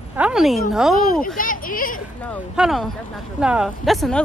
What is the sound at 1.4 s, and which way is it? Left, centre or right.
Speech, left.